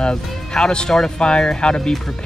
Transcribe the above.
Of how to start a fire, how to be prepared.